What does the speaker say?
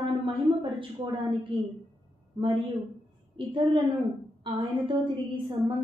తాను మహిమపరుచుకోవడానికి మరియు ఇతరులను ఆయనతో తిరిగి సంబంధం.